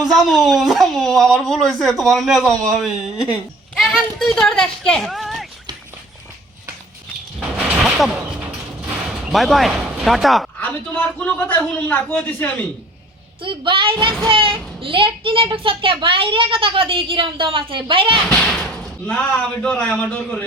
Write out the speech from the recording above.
যামু যামু, আমার ভুল হয়েছে, তোমার নিয়ে যাবো আমি। এখন তুই দর দেখ কে? খতম, bye bye, tata. আমি তোমার কোনো কথাই শুনুম না, কই দিছি আমি। তুই বাইরে আছে লেট্রিনে ঢুকছত কে? বাইরে কথা কদি কিরম দম আছে বাইরে। না, আমি ডরাই, আমার ডর করে।